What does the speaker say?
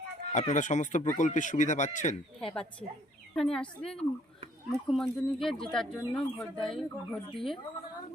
আপনারা সমস্ত প্রকল্পের সুবিধা পাচ্ছেন? হ্যাঁ, পাচ্ছি। এখানে আসলে মুখ্যমন্ত্রীকে জেতার জন্য ভোট দেয়, ভোট দিয়ে।